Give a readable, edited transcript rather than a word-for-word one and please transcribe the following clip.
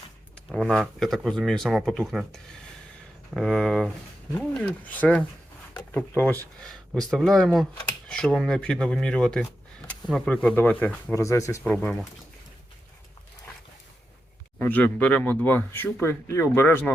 Вона, я так розумію, сама потухне. Ну і все. Тобто ось виставляємо, що вам необхідно вимірювати. Наприклад, давайте в розетці спробуємо. Отже, беремо два щупи і обережно.